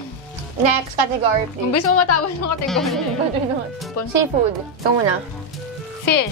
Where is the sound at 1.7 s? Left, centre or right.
Left.